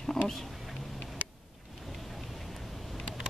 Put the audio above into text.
Aus.